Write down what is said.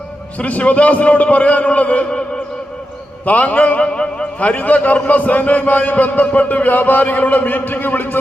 ശ്രീ ശിവദാസിനോട് പറയാനുള്ളത്, താങ്കൾ ഹരിത കർമ്മ സേനയുമായി ബന്ധപ്പെട്ട് വ്യാപാരികളുടെ മീറ്റിംഗ് വിളിച്ച.